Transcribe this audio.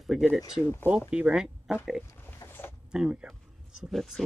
If we get it too bulky, right? Okay, there we go. So let's